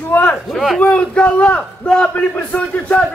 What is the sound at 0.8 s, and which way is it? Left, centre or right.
A man's voice, centre.